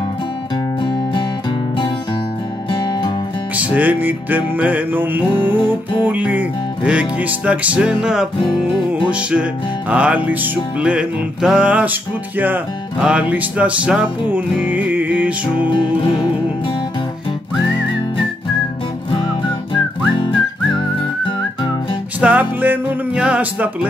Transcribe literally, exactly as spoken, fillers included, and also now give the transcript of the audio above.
Ξενιτεμένο μου πουλί, εκεί στα ξένα που είσαι, άλλοι σου πλένουν τα σκουτιά, άλλοι στα σαπουνίζουν. Στα πλένουν μια, στα πλένουν.